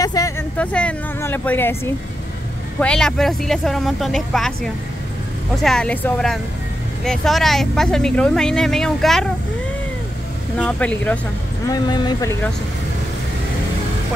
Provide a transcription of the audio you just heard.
Entonces no le podría decir. Juela, pero sí le sobra un montón de espacio. O sea, le sobra espacio al microbús. Imagínense, venga un carro. No, peligroso. Muy, muy, muy peligroso.